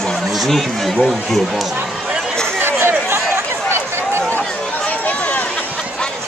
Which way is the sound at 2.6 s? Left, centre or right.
Right.